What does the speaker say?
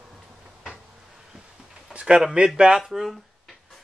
It's got a mid-bathroom.